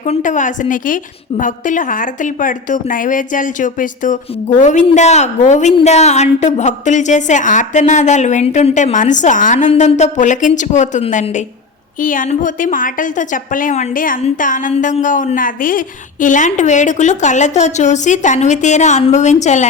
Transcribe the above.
వైకుంఠవాసునికి భక్తులు హారతులు పడుతూ నైవేద్యాలు చూపిస్తూ గోవిందా గోవిందా అంటూ భక్తులు చేసే ఆర్తనాదాలు వింటుంటే మనసు ఆనందంతో పులకించిపోతుందండి. ఈ అనుభూతి మాటలతో చెప్పలేమండి, అంత ఆనందంగా ఉన్నది. ఇలాంటి వేడుకలు కళ్ళతో చూసి తనివి తీరా అనుభవించాలండి.